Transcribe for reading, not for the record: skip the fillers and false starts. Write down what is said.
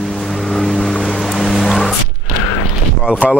قال قال.